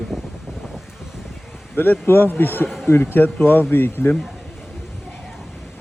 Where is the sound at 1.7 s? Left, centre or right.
Left.